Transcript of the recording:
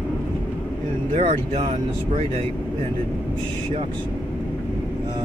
And they're already done. The spray day ended. Shucks.